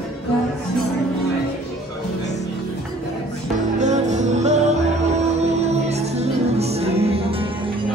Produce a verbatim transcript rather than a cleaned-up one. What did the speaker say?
That belongs to the sea.